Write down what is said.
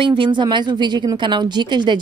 Bem-vindos a mais um vídeo aqui no canal Dicas da